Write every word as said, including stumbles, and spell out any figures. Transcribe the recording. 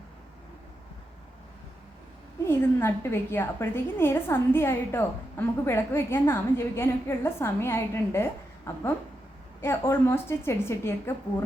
ഇനി ഇത് നട്ട് വെക്കുക. അപ്പോഴത്തേക്ക് നേരെ സന്ധ്യയായിട്ടോ, നമുക്ക് വിളക്ക് വെക്കാൻ നാമം ജപിക്കാനൊക്കെയുള്ള സമയമായിട്ടുണ്ട്. അപ്പം ഓൾമോസ്റ്റ് ചെടിച്ചട്ടിയൊക്കെ പൂർണ്ണ.